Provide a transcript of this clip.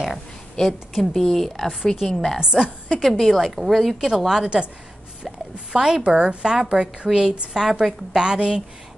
It can be a freaking mess. It can be like really, you get a lot of dust. Fiber, fabric creates fabric batting.